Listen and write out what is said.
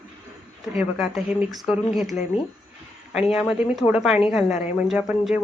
तर हे बघा, आता हे मिक्स करून घेतलं आहे मी आणि यामध्ये मी थोडं पाणी घालणार आहे, म्हणजे आपण जे